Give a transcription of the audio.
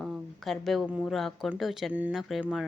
ಕರಿಬೇವು ಮೂರು ಹಾಕ್ಕೊಂಡು ಚೆನ್ನಾಗಿ ಫ್ರೈ.